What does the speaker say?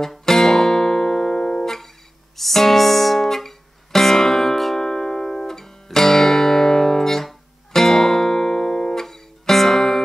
3, 6, 5, 0, 3, 5.